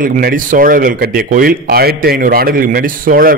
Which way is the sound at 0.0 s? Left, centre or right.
Right.